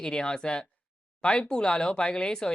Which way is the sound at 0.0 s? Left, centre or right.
Centre.